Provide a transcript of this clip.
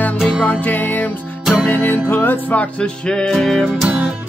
LeBron James, Dominion puts Fox to shame.